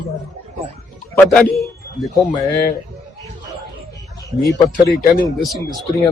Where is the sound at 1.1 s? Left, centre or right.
Centre.